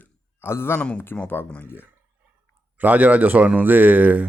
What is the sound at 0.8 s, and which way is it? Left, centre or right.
Speech, centre.